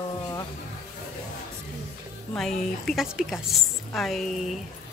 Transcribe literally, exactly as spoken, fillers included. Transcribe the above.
May pikas-pikas ay.